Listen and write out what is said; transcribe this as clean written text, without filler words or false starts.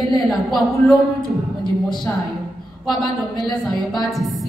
Lela kwakulo mntu undimoshayo, kwabandomelezayo bathi.